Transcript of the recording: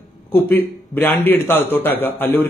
കുപ്പി ബ്രാൻഡി എടുത്ത് അകത്തോട്ടാക്കുക, അല്ലെ ഒരു